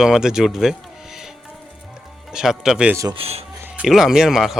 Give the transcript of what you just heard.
আমাদের জুটবে। 7টা পেয়েছো। এগুলো আমি আর মা খাবো।